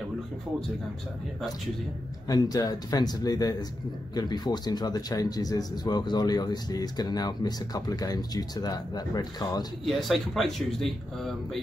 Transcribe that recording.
We're looking forward to the game Saturday, Tuesday. And defensively, they're going to be forced into other changes as well, because Ollie obviously is going to now miss a couple of games due to that red card. Yeah, so he can play Tuesday, but